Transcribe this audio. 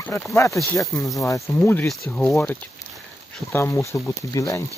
Прикмета, чи як вона називається, мудрість говорить, що там мусить бути біленький.